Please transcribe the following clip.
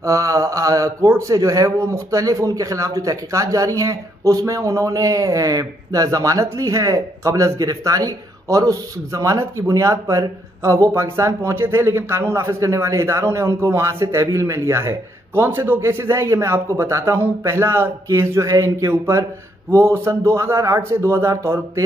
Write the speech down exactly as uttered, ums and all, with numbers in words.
Court से जो है वो मुख्तलिफ उनके ख़िलाफ़ जो तहकीकात जारी हैं उसमें उन्होंने ज़मानत ली है कबल अज़ गिरफ़्तारी, और उस ज़मानत की बुनियाद पर वो पाकिस्तान पहुँचे थे, लेकिन कानून नाफिज़ करने वाले इदारों ने उनको वहाँ से तहवील में लिया है। कौन से दो केसेस हैं ये मैं आपको बताता हूँ। पहला केस जो है इनके ऊपर वो सन दो हज़ार आठ से दो हज़ार तेरह।